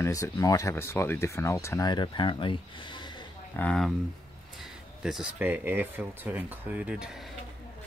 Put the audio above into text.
Is it might have a slightly different alternator apparently. There's a spare air filter included.